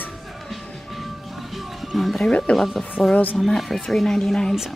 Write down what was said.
But I really love the florals on that for $3.99, so